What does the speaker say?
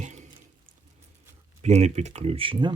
Піни підключення.